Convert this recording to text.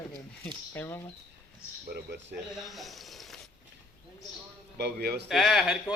કઈ મામા? બરોબર છે, બહુ વ્યવસ્થિત.